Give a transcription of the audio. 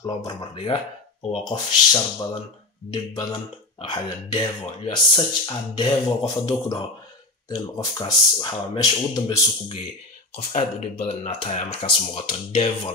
Loo barbardhigaa oo waa qof shar badan, dhib badan. Waxaa la devil, you are such a devil. Qof hadduu ku dhaho, then qofkaas waxaa meesha ugu dambeysa ku geeyay, qof aad u dhib badan inaad tahay markaas muuqato, devil.